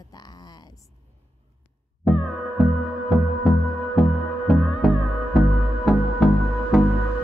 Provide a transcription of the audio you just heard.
Taas.